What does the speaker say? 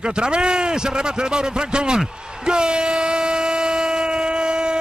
Otra vez el remate de Mauro Francón. ¡Gol!